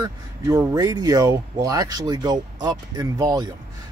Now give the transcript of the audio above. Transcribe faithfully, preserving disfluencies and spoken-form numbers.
Your radio will actually go up in volume.